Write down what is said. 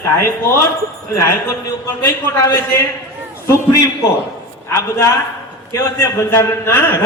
High court અને હાઈકોર્ટની ઉપર કઈ કોર્ટ આવે છે? Supreme court. આ બધા કેવા છે? બંધારણના.